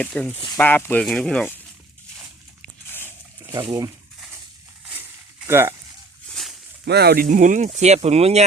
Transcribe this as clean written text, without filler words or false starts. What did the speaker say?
ปลาเปิงนะพี่น้อง ครับผม ก็มาเอาดินหมุนเทียบผลมันย